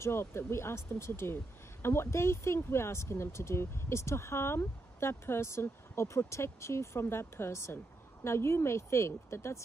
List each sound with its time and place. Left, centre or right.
0.0 s speech: left